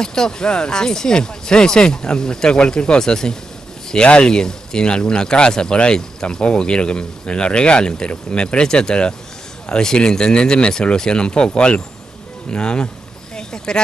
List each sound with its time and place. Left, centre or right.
0.0 s speech: centre